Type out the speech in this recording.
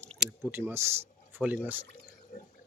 পুঁটি মাছ, ফলি মাছ।